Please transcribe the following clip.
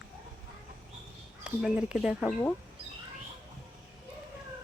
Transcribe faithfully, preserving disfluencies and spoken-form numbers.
আপনাদেরকে দেখাবো।